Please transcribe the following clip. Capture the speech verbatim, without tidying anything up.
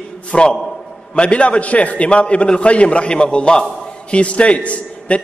from. My beloved Shaykh, Imam Ibn al-Qayyim rahimahullah, he states that